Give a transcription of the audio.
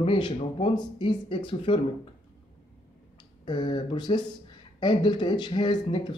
Formation of bonds is exothermic process and delta H has negative.